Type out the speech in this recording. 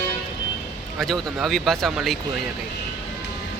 આ જો તમે આવી ભાષામાં લખ્યું અહીંયા કંઈક.